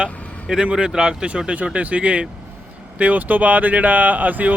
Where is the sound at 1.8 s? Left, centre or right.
Right.